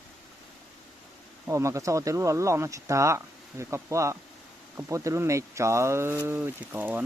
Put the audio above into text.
Ồ mà cái sao tới lúc lo nó chỉ ta thì có bố tới lúc mẹ chờ chỉ có.